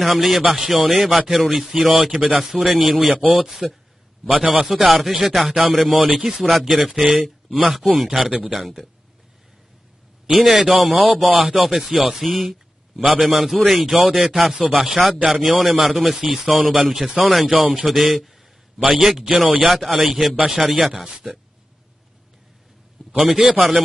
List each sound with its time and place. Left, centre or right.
0.0 s a man's voice: centre
4.4 s a man's voice: right
4.6 s a man's voice: centre
8.3 s a man's voice: centre
8.5 s a man's voice: centre
10.3 s a man's voice: centre